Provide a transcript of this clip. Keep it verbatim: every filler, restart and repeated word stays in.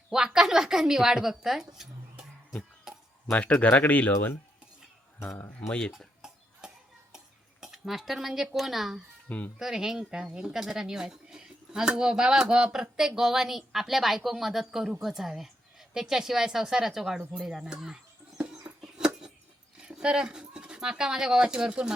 वाकान वाकान मी वाट बघतोय. मास्टर घराकडे येईल आपण. हा, मग येत. मास्टर म्हणजे कोण हा? हम्म. तर हेंका हेंका जरा मी वाईट माझं गो बाबा गो प्रत्येक गोवानी आपल्या बायकोक मदत करूकच हव्या, त्याच्याशिवाय संसाराचो गाडू पुढे जाणार नाही. तर माका माझ्या गोवाची भरपूर.